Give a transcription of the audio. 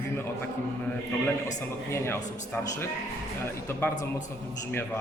Mówimy o takim problemie osamotnienia osób starszych i to bardzo mocno wybrzmiewa.